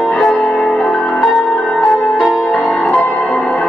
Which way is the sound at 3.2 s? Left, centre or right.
Centre.